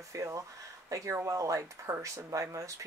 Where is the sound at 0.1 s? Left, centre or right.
Right.